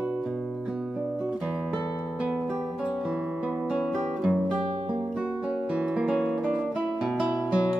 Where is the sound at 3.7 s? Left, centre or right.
Centre.